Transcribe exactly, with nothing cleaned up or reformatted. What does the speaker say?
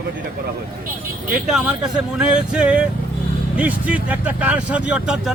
এটা করা হয়েছে? এটা আমার কাছে মনে হয়েছে নিশ্চিত একটা কারসাজি, অর্থাৎ যারা।